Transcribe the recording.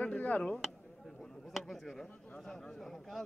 గారు. ఉప సర్పంచ్ గారా?